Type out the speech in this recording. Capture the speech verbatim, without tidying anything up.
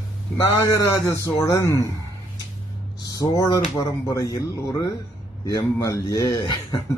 நாகராஜ சோழன் சோழர் பரம்பரையில் ஒரு எம்எல்ஏ.